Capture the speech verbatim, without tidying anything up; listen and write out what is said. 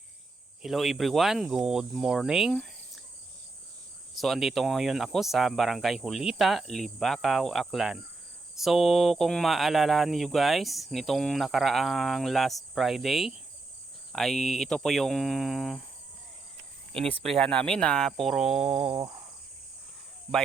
Hello everyone, good morning. So andito ngayon ako sa Barangay Julita, Libacao, Aklan. So kung maalala niyo guys, nitong nakaraang last Friday ay ito po yung inisprehan namin na puro.